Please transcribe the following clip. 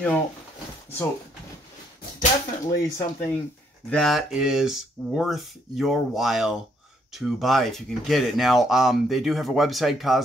You know, so definitely something that is worth your while to buy if you can get it. Now, they do have a website,